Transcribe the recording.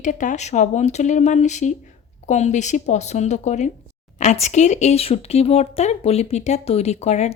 পিঠাটা সব অঞ্চলের মানুষই কম বেশি পছন্দ করেন। আজকের এই শুটকি ভর্তার বলি পিঠা তৈরি করার